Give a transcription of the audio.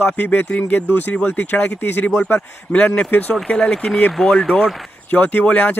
काफी बेहतरीन गेंद। दूसरी बॉल तीक्षणा की, तीसरी बॉल पर मिलन ने फिर शॉट खेला लेकिन ये बॉल डॉट। चौथी बॉल यहाँ से।